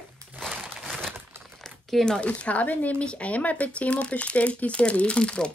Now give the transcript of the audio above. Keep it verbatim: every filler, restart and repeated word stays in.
Genau, ich habe nämlich einmal bei Temu bestellt diese Regentropfen.